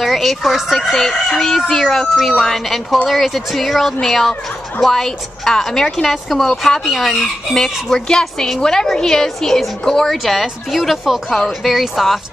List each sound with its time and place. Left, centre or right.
0.0 s fowl: centre
0.9 s speech: centre
10.1 s speech: centre
11.2 s speech: centre
11.6 s speech: centre